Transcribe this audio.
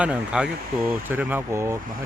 가격도 저렴하고.